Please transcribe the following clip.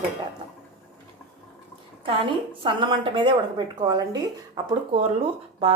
పెట్టేద్దాం. కానీ సన్న మంట మీదే ఉడకబెట్టుకోవాలండి, అప్పుడు కూరలు బాగా.